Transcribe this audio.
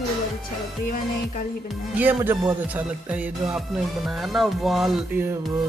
मुझे बहुत अच्छा लगता है, ये मैंने कल ही बनाया। ये मुझे बहुत अच्छा लगता है, ये जो आपने बनाया ना वॉल, ये।